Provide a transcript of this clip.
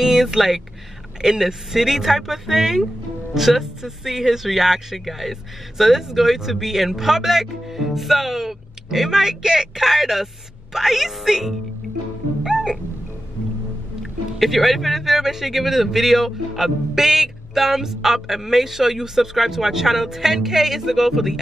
Like in the city type of thing, just to see his reaction, guys. So this is going to be in public, so it might get kind of spicy. If you're ready for this video, make sure you give this video a big thumbs up and make sure you subscribe to our channel. 10K is the goal for the